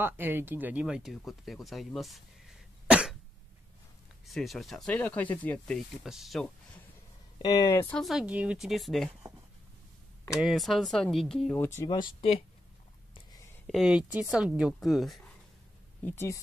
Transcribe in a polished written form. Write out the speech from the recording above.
銀が2枚ということでございます。失礼しました。それでは解説やっていきましょう。3三銀打ちですね。3三に銀を打ちまして、1三玉、1